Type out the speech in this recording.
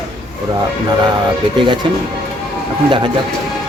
ওনারা পেতে গেছেন। এখন দেখা যাক।